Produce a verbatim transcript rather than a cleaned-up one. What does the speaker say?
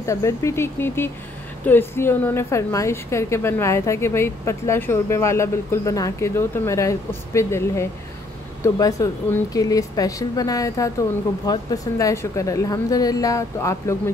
तबीयत भी ठीक नहीं थी, तो इसलिए उन्होंने फरमाइश करके बनवाया था कि भाई पतला शोरबे वाला बिल्कुल बना के दो, तो मेरा उस पर दिल है। तो बस उनके लिए स्पेशल बनाया था, तो उनको बहुत पसंद आया, शुक्र अल्हम्दुलिल्लाह। तो आप लोग।